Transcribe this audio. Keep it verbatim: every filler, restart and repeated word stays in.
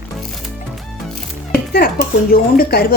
நிறுத்துறப்ப கொஞ்சோண்டு கருவேப்பிலை.